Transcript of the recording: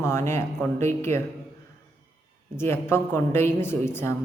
മോനെ കൊണ്ടുപോയിക്കോ, ഇജ്ജ് എപ്പം കൊണ്ടുപോയിന്ന് ചോദിച്ചാൽ.